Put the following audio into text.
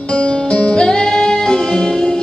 Rain.